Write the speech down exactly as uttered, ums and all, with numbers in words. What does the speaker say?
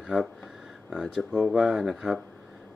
ครับ จะพบว่านะครับ